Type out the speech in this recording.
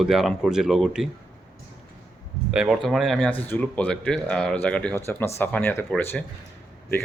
Saudi আরামকোর যে লোগোটি। তাই বর্তমানে আমি আছি জুলুপ প্রজেক্টে, আর জায়গাটি হচ্ছে আপনার সাফানিয়াতে পড়েছে।